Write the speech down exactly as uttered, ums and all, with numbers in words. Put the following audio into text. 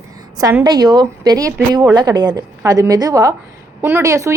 சண்டையோ பெரிய பிரிவோலாம் கிடையாது. அது மெதுவாக உன்னுடைய சுய.